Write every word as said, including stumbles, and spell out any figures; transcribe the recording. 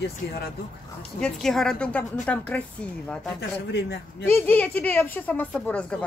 Детский городок. Детский городок, там, ну там красиво. Там Это же время. Иди, я тебе я вообще сама с собой разговариваю.